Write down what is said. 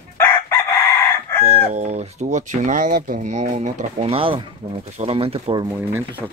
Pero estuvo accionada, pero no atrapó nada. Como que solamente por el movimiento.